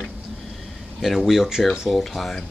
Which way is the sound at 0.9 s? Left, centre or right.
Centre.